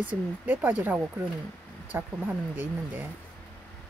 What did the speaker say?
있으면 빼빠질하고 그런 작품 하는 게 있는데.